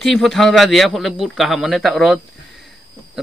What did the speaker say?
Thing pho thanng ra di, aphuh le vote kaham mane taoh ro.